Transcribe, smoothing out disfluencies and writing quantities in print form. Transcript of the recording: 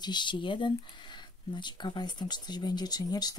41. No ciekawa jestem, czy coś będzie, czy nie.